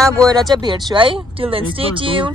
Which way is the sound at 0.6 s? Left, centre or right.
Centre.